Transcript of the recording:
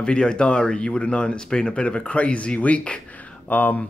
Video diary, you would have known it's been a bit of a crazy week.